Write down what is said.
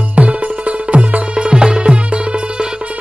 (no speech)